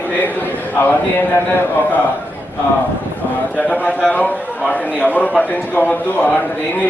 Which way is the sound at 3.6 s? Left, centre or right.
Left.